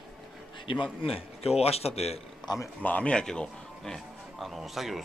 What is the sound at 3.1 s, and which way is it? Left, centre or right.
Speech, centre.